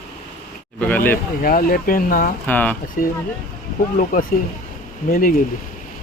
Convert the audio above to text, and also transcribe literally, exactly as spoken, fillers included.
हे बघा लेप. ह्या लेपेंना हा असे म्हणजे खूप लोक असे मेली गेली.